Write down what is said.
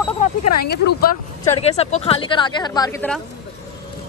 Photography कराएंगे फिर ऊपर चढ़ के सबको खाली करा के हर बार की तरह।